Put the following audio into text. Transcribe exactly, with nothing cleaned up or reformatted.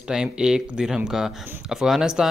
Time एक दिरहम का। अफ़गानिस्तान।